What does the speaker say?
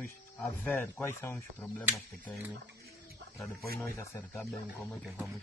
A ver quais são os problemas que tem, para depois nós acertar bem como é que vamos.